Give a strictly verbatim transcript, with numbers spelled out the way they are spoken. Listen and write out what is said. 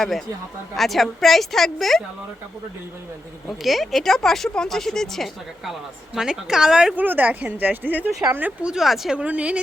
ইঞ্চি হাতার। আচ্ছা, প্রাইস থাকবে সালোয়ারের কাপড়টা ডেলিভারি ম্যান থেকে। ওকে, এটাও পাঁচশো পঞ্চাশে দিচ্ছেন। টাকা, কালার আছে। মানে কালারগুলো দেখেন জাস্ট, যেহেতু সামনে পুজো আছে, এগুলো নিয়ে।